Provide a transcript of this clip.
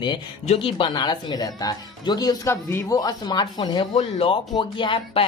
जो कि बनारस में रहता है, जो कि उसका वीवो स्मार्टफोन है वो लॉक हो गया है।